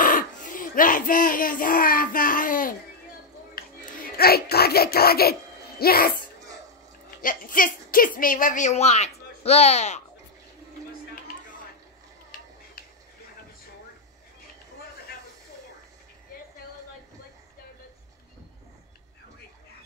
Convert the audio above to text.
That thing is horrifying! Right, click it, click it! Yes! Just kiss me whatever you want. Yeah. Yes, I would like one Starbucks, please.